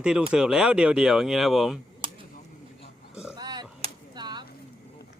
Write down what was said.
ที่ลูกเสิร์ฟแล้วเดียวๆอย่างนี้นะครับผม 8-3